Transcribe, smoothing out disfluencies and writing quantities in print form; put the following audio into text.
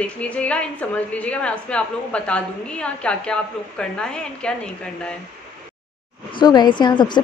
देख लीजिएगा एंड समझ लीजिएगा। मैं उसमें आप लोगों को बता दूंगी यहाँ क्या क्या आप लोग करना है एंड क्या नहीं करना है। सो गाइस, यहाँ सबसे